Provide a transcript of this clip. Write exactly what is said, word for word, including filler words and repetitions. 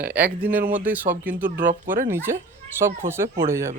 একদিনের মধ্যেই সব কিন্তু ড্রপ করে নিচে সব খসে পড়ে যাবে।